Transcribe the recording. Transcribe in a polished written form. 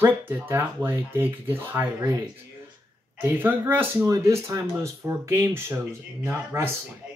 Scripted, that way they could get high ratings. Dave Wrestling only this time was for game shows, not wrestling.